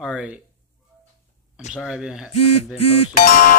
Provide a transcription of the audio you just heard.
Alright. I'm sorry I haven't been posting.